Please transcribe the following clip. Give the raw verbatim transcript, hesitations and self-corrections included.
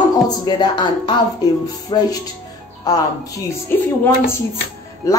All together and have a refreshed um, juice. If you want it.